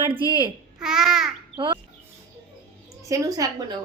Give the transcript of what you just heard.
મારજે. હા. હો. શેનું શાક બનાવો?